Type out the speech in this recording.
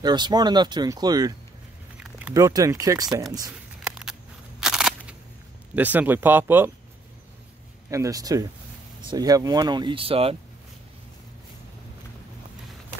They were smart enough to include built-in kickstands. They simply pop up, and there's two. So you have one on each side.